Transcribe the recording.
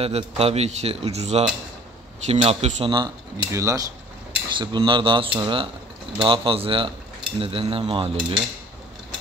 De tabii ki ucuza kim yapıyorsa ona gidiyorlar. İşte bunlar daha sonra daha fazlaya nedenle mal oluyor.